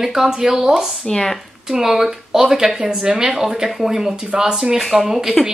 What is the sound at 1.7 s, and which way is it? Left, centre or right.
A woman's voice, centre.